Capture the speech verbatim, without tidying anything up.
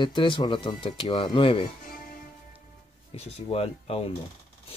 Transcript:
tres, por lo tanto aquí va nueve. Eso es igual a uno.